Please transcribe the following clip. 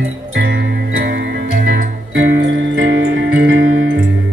(no speech)